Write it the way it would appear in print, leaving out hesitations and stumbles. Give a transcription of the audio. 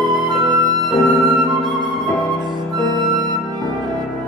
(no speech)